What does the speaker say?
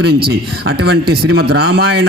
గురించి అటువంటి శ్రీమద్ రామాయణ.